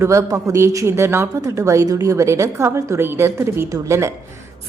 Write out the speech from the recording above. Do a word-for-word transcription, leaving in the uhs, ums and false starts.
பகுதியைச் சேர்ந்த நாற்பத்தெட்டு வயதுடையவர் என காவல்துறையினர் தெரிவித்துள்ளனர்.